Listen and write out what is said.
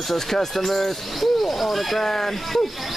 Those customers, woo, on the ground. Woo.